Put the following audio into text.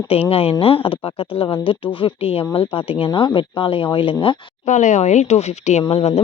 தேங்காய் எண்ணெய், அது பக்கத்தில் வந்து 250 ml பார்த்திங்கன்னா வெட்பாலை ஆயிலுங்க. வெட்பாலை ஆயில் 250 ml வந்து.